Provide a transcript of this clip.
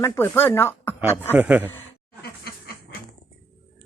มันเปิดเพิ่นเนาะ ครับ